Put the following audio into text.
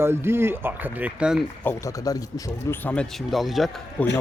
Geldi. Arka direkten avuta kadar gitmiş oldu. Samet şimdi alacak. Oyuna.